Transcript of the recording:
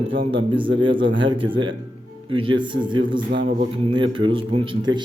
Kanalından bizlere yazan herkese ücretsiz yıldızname bakımını yapıyoruz. Bunun için tek